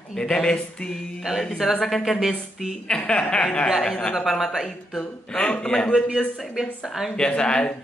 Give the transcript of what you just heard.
Beda, Besti. Kalian bisa rasakan kan, Besti? Bedanya tatapan mata itu. Kalau teman duet biasa biasa aja. Biasa aja.